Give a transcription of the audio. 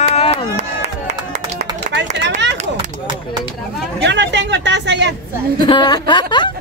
Para el trabajo. Yo no tengo taza ya.